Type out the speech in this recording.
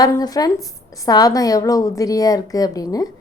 பாருங்கள் ஃப்ரெண்ட்ஸ், சாதம் எவ்வளோ உதிரியாக இருக்குது அப்படின்னு.